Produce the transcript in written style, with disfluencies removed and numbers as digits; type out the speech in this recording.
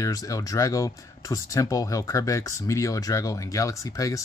There's El Drago, Twisted Tempo, Halqifibrax, Meteor Drago, and Galaxy Pegasus.